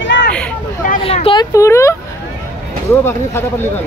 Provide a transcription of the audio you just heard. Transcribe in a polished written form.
कोई पुरुष? रोब अखनी खाता पर लिखल।